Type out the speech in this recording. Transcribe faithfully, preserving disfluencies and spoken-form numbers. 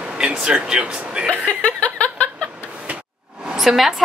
Insert jokes there. So Matt's